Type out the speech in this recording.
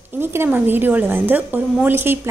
இன்றைக்கி நம்ம வீடியோவில் வந்து ஒரு மூலிகை.